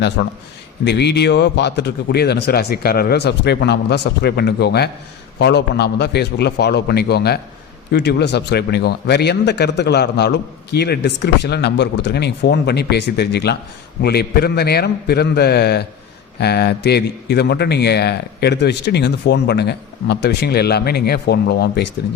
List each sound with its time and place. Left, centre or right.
0.2 s speech: left